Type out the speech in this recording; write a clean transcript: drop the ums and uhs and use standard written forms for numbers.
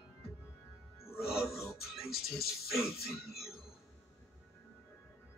Rauru placed his faith in you.